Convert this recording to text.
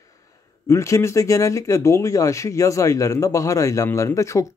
Ülkemizde genellikle dolu yağışı yaz aylarında, bahar aylarında çok